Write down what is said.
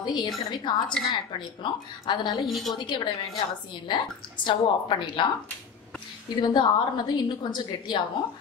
ஏற்கனவே காய்ச்சி தான் ஆட் பண்ணியிருக்கிறோம். அதனால இனி கொதிக்க விட வேண்டிய அவசியம் இல்லை. ஸ்டவ் ஆஃப் பண்ணிடலாம். இது வந்து ஆறுனதும் இன்னும் கொஞ்சம் கெட்டியாகும்.